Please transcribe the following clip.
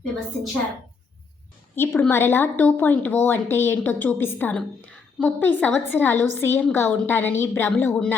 విమర్శించారు. ఇప్పుడు మరలా 2.0 అంటే ఏంటో చూపిస్తాను. 30 సంవత్సరాలు సీఎంగా ఉంటానని భ్రమలో ఉన్నాడు.